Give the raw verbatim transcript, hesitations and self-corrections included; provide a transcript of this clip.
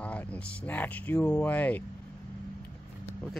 And snatched you away. Look at